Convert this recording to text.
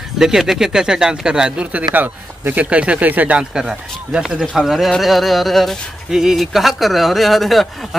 देखिए देखिए कैसे डांस कर रहा है, दूर से दिखाओ, देखिए कैसे कैसे डांस कर रहा है, इधर से दिखाओ। अरे अरे अरे अरे अरे, ये कहाँ कर रहा है? अरे अरे।